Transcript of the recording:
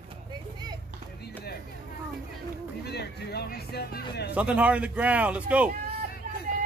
Leave her there. Leave her there, too. I'll reset. Leave her there. Something hard in the ground. Let's go.